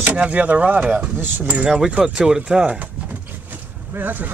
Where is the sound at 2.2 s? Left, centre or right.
Centre.